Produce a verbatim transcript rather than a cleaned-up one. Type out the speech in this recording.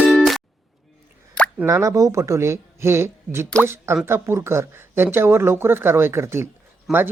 नानाभाऊ पटोले हे जितेश अंतापूरकर यांच्यावर लवकरच कारवाई करतील. माजी.